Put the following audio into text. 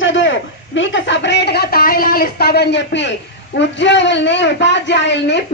మీకు సపరేట్ గా తాయిలాలు ఇస్తామని చెప్పి ఉద్యోగుల్ని, ఉపాధ్యాయుల్ని.